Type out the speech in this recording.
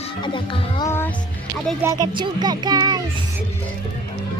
Ada kaos, ada jaket juga guys.